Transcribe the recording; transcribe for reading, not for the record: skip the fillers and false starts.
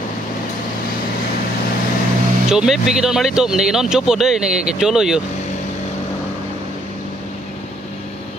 Chomepik don marlitum, ne non chopo dei, ne kecholo yo.